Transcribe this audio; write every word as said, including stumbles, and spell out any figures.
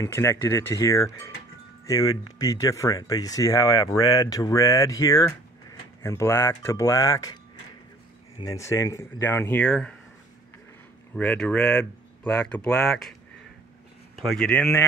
And connected it to here, it would be different. But you see how I have red to red here and black to black, and then same down here, red to red, black to black. Plug it in there.